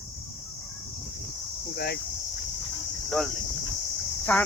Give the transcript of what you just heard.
Guys. Dole.